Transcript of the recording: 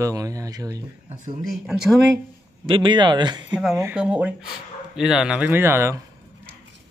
Cơm mới ra chơi. Ăn sớm đi. Ăn sớm đi. Biết mấy giờ rồi? Em vào nấu cơm hộ đi. Bây giờ là biết mấy giờ rồi?